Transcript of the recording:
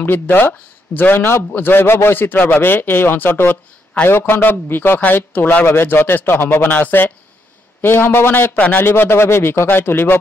সমৃদ্ধ জৈৱ বৈচিত্ৰ্যৰ বাবে এই অঞ্চলটোত আয়ুস খণ্ডক বিকশাই তোলাৰ বাবে যথেষ্ট সম্ভাৱনা আছে। এই সম্ভাৱনা এক প্ৰণালীবদ্ধভাৱে বিকশাই তুলিব।